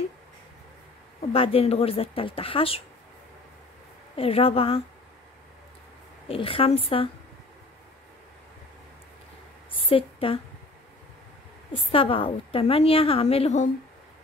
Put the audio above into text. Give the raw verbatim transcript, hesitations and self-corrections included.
وبعدين الغرزة التالتة حشو، الرابعة، الخامسة، الستة، السبعة والتمانية هعملهم.